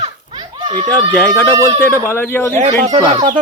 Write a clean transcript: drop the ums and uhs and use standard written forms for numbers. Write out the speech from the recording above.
এটা জায়গাটা বলতে এটা বালাজি housing friends park.